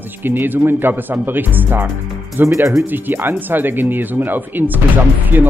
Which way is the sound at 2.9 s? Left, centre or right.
Right.